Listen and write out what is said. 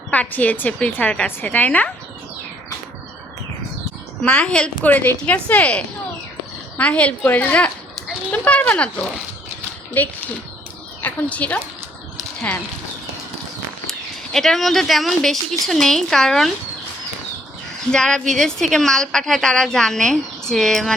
পাঠিয়েছে পৃথার কাছে, তাই না? মা হেল্প করে দেয়, ঠিক আছে? মা হেল্প করে দেয়, তুমি পারবে না তো। দেখি এখন ছিল। হ্যাঁ, এটার মধ্যে তেমন বেশি কিছু নেই, কারণ যারা বিদেশ থেকে মাল পাঠায় তারা জানে যে।